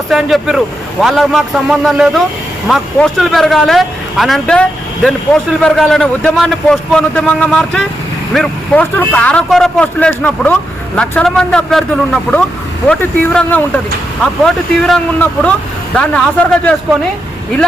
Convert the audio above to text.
వస్తాయని చెప్పారు. వాళ్ళకి మాకు సంబంధం లేదు, మాకు పోస్టులు పెరగాలి అని అంటే దీన్ని పోస్టులు పెరగాలనే ఉద్యమాన్ని పోస్ట్ పోన్ ఉద్యమంగా మార్చి మీరు పోస్టులు అరకొర పోస్టులు వేసినప్పుడు లక్షల మంది అభ్యర్థులు ఉన్నప్పుడు పోటీ తీవ్రంగా ఉంటుంది. ఆ పోటీ తీవ్రంగా ఉన్నప్పుడు దాన్ని ఆసరగా చేసుకొని ఇలా.